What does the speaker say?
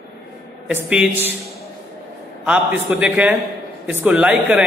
Speech. आप इसको देखें, इसको लाइक करें।